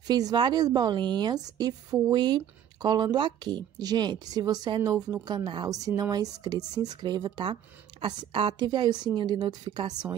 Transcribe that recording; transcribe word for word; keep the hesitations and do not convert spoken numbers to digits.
Fiz várias bolinhas e fui colando aqui. Gente, se você é novo no canal, se não é inscrito, se inscreva, tá? Ative aí o sininho de notificações.